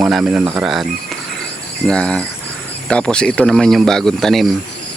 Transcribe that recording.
Namin noong nakaraan na tapos ito naman yung bagong tanim.